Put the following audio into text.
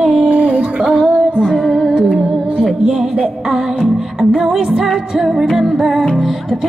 Made for two. 둘, 셋. Yeah, that I know it's hard to remember the.